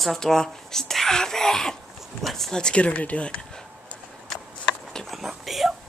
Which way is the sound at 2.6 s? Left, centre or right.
Centre.